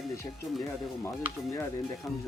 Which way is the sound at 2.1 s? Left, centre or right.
Centre.